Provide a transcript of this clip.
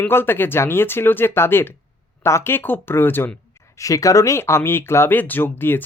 বেঙ্গল তাকে জানিয়েছিল যে তাদের তাকে খুব প্রয়োজন, সে কারণেই আমি এই ক্লাবে যোগ দিয়েছি।